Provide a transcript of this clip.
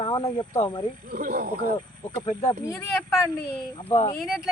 రావణ చెప్తావా మరి? ఒక పెద్ద మీరు చెప్పండి. అబ్బా. నేను ఎట్లా?